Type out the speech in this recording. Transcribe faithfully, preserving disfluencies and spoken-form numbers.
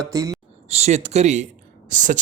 शेतकरी.